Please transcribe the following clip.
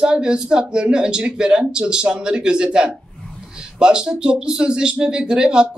Ve özlük haklarına öncelik veren çalışanları gözeten, başta toplu sözleşme ve grev hakkı.